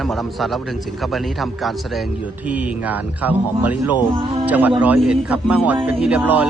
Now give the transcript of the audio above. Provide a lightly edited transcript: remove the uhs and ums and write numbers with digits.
หมอลำสารบันเทิงศิลป์ครับวันนี้ทำการแสดงอยู่ที่งานข้าวหอมมะลิโลก จังหวัดร้อยเอ็ดครับมาหอดเป็นที่เรียบร้อย